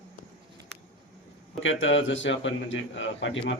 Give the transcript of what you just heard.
थोडक्यात जसे आपण म्हणजे पाठीमागे.